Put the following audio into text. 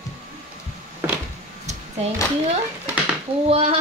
Thank you. Wow.